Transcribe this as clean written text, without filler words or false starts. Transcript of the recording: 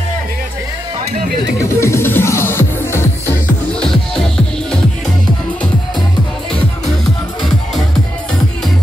(no speech)